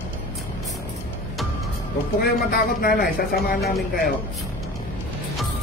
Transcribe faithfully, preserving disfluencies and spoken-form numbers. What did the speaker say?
Huwag po kayong matakot, nanay. Sasamahan namin kayo.